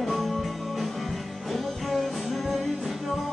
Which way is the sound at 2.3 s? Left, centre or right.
Centre.